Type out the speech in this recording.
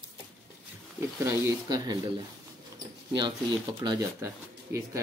इस तरह ये इसका हैंडल है, यहाँ से ये पकड़ा जाता है, ये इसका।